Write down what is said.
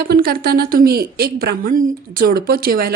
पण करताना तुम्ही एक ब्राह्मण जोडपं जेवायला.